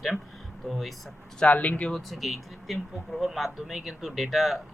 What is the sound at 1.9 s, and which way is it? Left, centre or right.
Speech, centre.